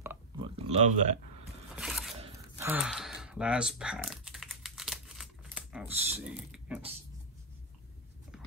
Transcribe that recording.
I fucking love that. Last pack. Let's see. Yes.